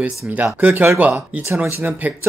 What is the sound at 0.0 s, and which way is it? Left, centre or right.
Speech, right.